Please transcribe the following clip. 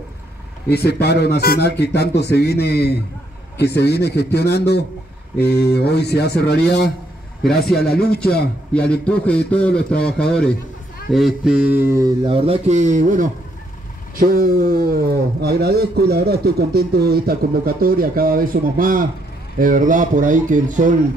Ese paro nacional que tanto se viene gestionando, hoy se hace realidad gracias a la lucha y al empuje de todos los trabajadores. La verdad que, bueno, yo agradezco y la verdad estoy contento de esta convocatoria, cada vez somos más, es verdad por ahí que el sol